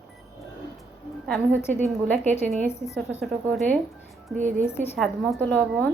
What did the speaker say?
আমি হচ্ছে ডিমগুলো কেটে নিয়েছি ছোটো ছোটো করে, দিয়ে দিয়েছি স্বাদ মতো লবণ।